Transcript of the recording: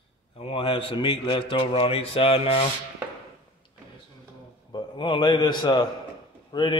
I want to have some meat left over on each side now. But I'm going to lay this ready.